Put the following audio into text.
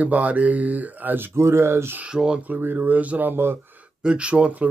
Anybody as good as Shaun Clarida is, and I'm a big Shaun